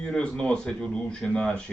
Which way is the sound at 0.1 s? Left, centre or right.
Centre.